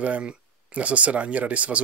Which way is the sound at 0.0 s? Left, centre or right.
Right.